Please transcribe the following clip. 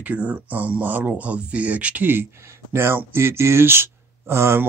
Particular model of VXT. Now, it is,